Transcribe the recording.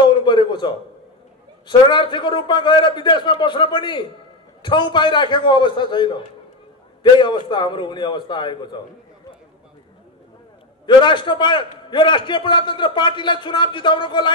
आउनु परेको छ। शरणार्थीको रूपमा गएर विदेशमा बस्न पनि ठाउँ पाइराखेको अवस्था छैन। त्यही अवस्था हाम्रो हुने अवस्था आएको छ। यो राष्ट्रिय प्रजातन्त्र पार्टीलाई चुनाव जिताउनको लागि।